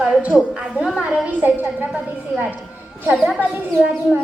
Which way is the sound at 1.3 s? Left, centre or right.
Right.